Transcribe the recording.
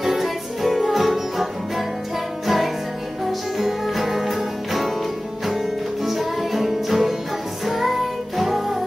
ใจสีดำความนั้นแทนใจสั่งให้มาฉันมา ใจที่มันใสแก้